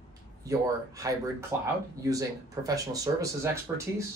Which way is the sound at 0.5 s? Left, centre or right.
Centre.